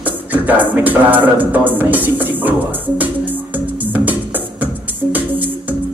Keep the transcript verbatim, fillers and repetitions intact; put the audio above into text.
คือการไม่กล้าเริ่มต้นในสิ่งที่กลัว